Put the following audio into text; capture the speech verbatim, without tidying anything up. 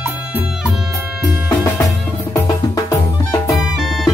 (no speech)